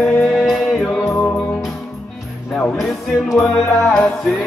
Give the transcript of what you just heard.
Now listen what I say.